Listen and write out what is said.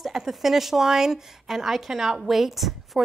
At the finish line, and I cannot wait for